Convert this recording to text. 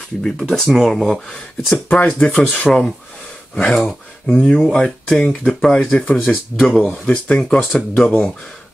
But that's normal. It's a price difference from, well, new, I think the price difference is double. This thing costed double.